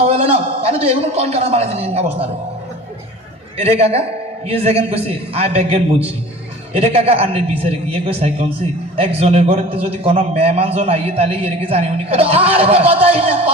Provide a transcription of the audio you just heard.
হলো না, তাহলে তুই এগুলো কোন কারণে বাড়াইছেন অবস্থা? এরে কাকা, ইয়ে যেখান কইছি আয় ব্যাগের মুছি। এরে কাকা, আন্নের বিচারে গিয়ে কই সাইকনছি একজনের ঘরেতে যদি কোনো মেহমান জন আইয়ে তাহলে এর কি জানি উনি আর কথাই না।